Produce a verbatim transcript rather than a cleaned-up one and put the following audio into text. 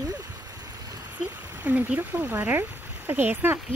See? And the beautiful water. Okay, it's not beautiful.